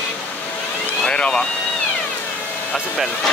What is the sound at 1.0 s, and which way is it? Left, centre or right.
Speech, centre.